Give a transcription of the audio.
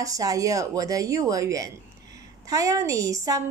Saya，我的幼儿园。他要你。